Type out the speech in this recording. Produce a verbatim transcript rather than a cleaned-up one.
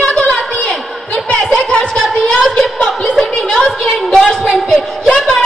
को लाती है, फिर पैसे खर्च करती है उसकी पब्लिसिटी में, उसकी एंडोर्समेंट पे। ये।